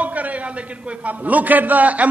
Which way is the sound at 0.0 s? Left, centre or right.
Right.